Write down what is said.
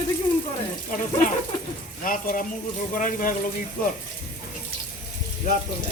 কেমন করে? যা তোর আম্মু গোসল করাই ভাই গেল, ঈদ কর যা তোর।